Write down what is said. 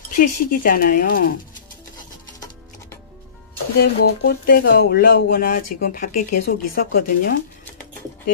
필 시기잖아요. 근데 뭐 꽃대가 올라오거나 지금 밖에 계속 있었거든요. 근데